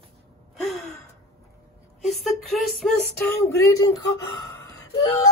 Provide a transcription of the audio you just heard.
It's the Christmas time greeting card.